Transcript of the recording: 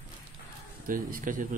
तो इसका क्षेत्रफल।